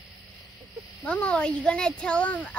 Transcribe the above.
Mama, are you gonna tell them